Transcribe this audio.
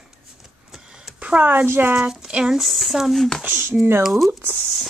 Project and some notes.